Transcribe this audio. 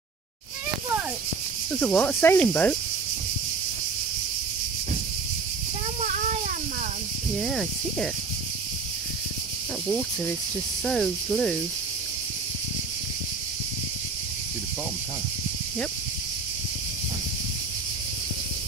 Sailboat. There's a what? A sailing boat? Down where I am, Mum. Yeah, I see it. That water is just so blue. See the bottom, huh? Yep.